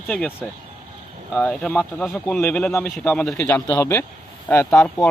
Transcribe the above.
গেছে, এটার মাত্রাটা আসলে কোন লেভেলে নামে সেটা আমাদেরকে জানতে হবে। তারপর।